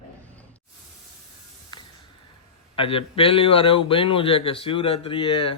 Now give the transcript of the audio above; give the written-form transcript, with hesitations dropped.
આજે પહેલી વાર એવું બન્યું છે કે શિવરાત્રીએ.